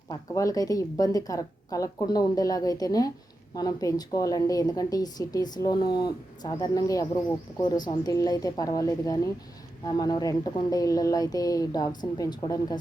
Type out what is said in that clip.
పక్క వాళ్ళకైతే ఇబ్బంది కలగకుండా ఉండేలాగైతేనే మనం పెంచుకోవాలండి. ఎందుకంటే ఈ సిటీస్లోనూ సాధారణంగా ఎవరు ఒప్పుకోరు. సొంత ఇల్లు అయితే పర్వాలేదు కానీ మనం రెంట్కు ఉండే ఇళ్ళల్లో అయితే ఈ డాగ్స్ని పెంచుకోవడానికి.